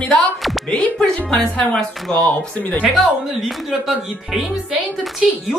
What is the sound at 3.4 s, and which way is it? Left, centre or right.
Speech, centre.